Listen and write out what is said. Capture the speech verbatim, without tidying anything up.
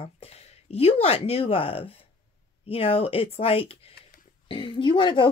You want new love. You know, it's like you want to go